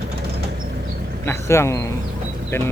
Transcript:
นะเครื่องเป็น